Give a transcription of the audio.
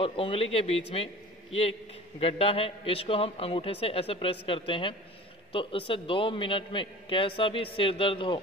और उंगली के बीच में ये एक गड्ढा है, इसको हम अंगूठे से ऐसे प्रेस करते हैं तो उससे 2 मिनट में कैसा भी सिर दर्द हो।